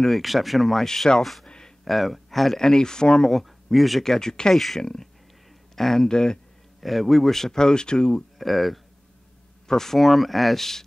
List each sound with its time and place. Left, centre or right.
0.0 s speech: centre
0.8 s speech: centre
1.4 s a sound: centre
1.9 s speech: centre
2.6 s speech: centre
3.3 s speech: centre
4.1 s speech: centre
4.6 s speech: centre
6.0 s speech: centre
6.8 s speech: centre
8.4 s speech: centre